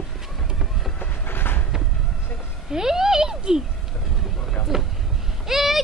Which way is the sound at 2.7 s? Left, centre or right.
Centre.